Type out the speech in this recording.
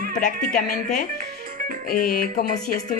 Prácticamente como si estuviera.